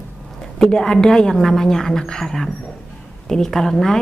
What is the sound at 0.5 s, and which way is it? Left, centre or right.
A woman's voice, centre.